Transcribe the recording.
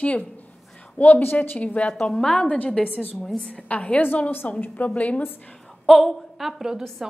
O objetivo é a tomada de decisões, a resolução de problemas ou a produção.